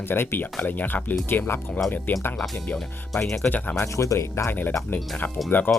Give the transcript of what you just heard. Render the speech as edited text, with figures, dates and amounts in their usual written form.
จะได้เปรียบอะไรเงี้ยครับหรือเกมรับของเราเนี่ยเตรียมตั้งรับอย่างเดียวเนี่ยใบนี้ก็จะสามารถช่วยเบรกได้ในระดับหนึ่งนะครับผมแล้วก็